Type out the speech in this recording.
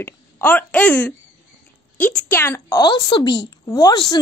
Or ill. It can also be worsened.